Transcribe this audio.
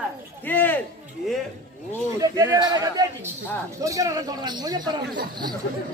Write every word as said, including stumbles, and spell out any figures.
தேர். ஏ ஓ சொர்க்கரதம் சொல்றாங்க. முயப்பரம்.